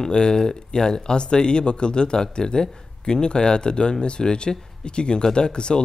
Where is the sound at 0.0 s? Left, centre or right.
Left.